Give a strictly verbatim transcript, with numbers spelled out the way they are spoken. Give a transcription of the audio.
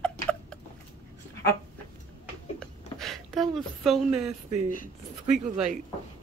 Stop. That was so nasty. Squeak was like.